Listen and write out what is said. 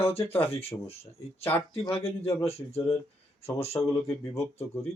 হচ্ছে ট্রাফিক সমস্যা। এই চারটি ভাগে যদি আমরা শিলচরের সমস্যাগুলোকে বিভক্ত করি,